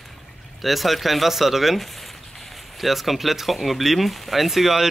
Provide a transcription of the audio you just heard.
Da ist halt kein Wasser drin. Der ist komplett trocken geblieben. Einzige halt,